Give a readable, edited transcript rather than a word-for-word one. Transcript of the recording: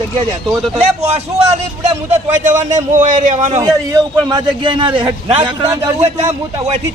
જગ્યાએ રહેતો હોય તો. એટલે બોસું આલી બુડા, હું તો તોય જવાનું નહીં, હું ઓય રહેવાનો. તું યાર એ ઉપર મારી જગ્યાએ ના રહે. ના, તું તાર જવું હોય ત્યાં, હું તો ઓયથી.